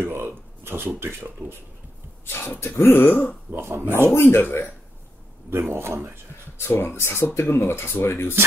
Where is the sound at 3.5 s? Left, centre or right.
Right.